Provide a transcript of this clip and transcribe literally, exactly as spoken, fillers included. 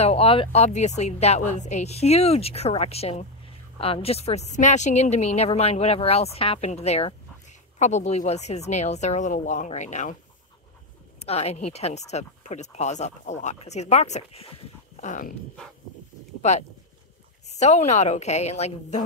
So obviously that was a huge correction, um, just for smashing into me, never mind whatever else happened there. Probably was his nails. They're a little long right now. Uh, and he tends to put his paws up a lot because he's a boxer. Um, but so not okay, and like the